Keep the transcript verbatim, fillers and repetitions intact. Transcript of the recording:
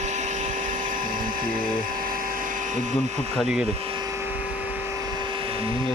ते एक दोन फूट खाली गेले आणि.